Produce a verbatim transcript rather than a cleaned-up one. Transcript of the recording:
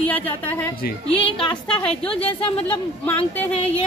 दिया जाता है। ये एक आस्था है, जो जैसा मतलब मांगते हैं ये।